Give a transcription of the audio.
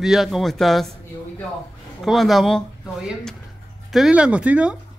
Día, ¿cómo estás? ¿Cómo andamos? ¿Todo bien? ¿Tenés langostino?